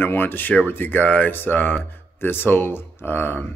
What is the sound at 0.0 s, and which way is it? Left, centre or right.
A man's voice, left.